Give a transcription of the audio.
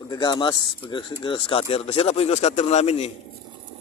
Paggagamas, pag grass cutter. Nasira po yung grass cutter namin eh.